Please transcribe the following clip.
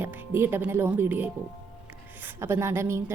ഇത് ഇട്ടാൽ പിന്നെ ലോങ് വീഡിയോ ആയി പോകും. അപ്പം നാണ്ട മീൻ.